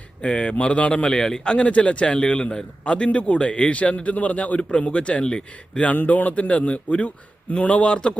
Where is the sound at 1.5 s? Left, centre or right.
Left.